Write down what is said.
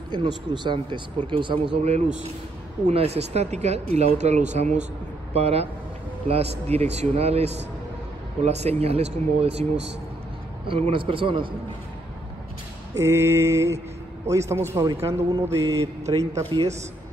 En los cruzantes, porque usamos doble luz. Una es estática y la otra la usamos para las direccionales o las señales, como decimos algunas personas. Hoy estamos fabricando uno de 30 pies.